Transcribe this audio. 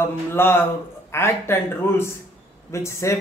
Law, act and rules which